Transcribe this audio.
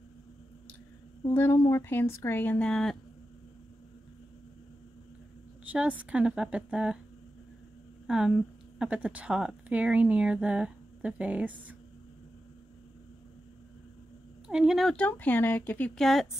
A little more Payne's Gray in that. Just kind of up at the top, very near the vase. And you know, don't panic if you get